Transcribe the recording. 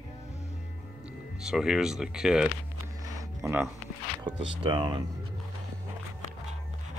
So here's the kit. I'm gonna put this down and